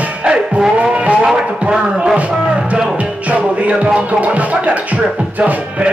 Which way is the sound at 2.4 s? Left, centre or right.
Right.